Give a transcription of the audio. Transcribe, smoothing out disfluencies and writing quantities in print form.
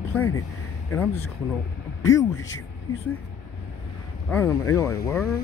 Planet, and I'm just gonna abuse you. You see? And you're like, word?